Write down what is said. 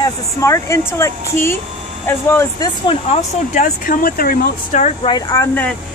Has a smart Intellec key, as well as this one also does come with the remote start right on the